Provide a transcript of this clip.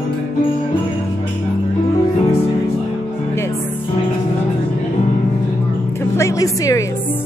Yes. Completely serious.